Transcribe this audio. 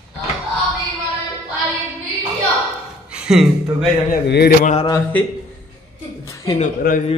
तो गाइस हम एक वीडियो बना रहा है।